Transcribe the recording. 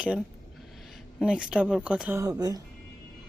Care. Next আবার কথা হবে।